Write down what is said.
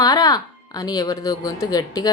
మారా అని ఎవరిదో గొంతు గట్టిగా.